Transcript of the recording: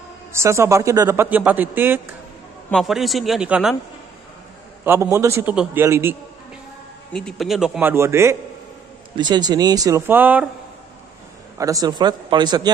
Sensor parkir udah dapat di 4 titik. Muffler di sini ya di kanan. Lampu mundur situ tuh di LED. Ini tipenya 2,2D. Listnya di sini silver. Ada silver palisetnya.